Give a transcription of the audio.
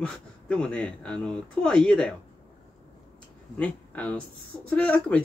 でもね、とはいえだよ。ね、それはあくまで。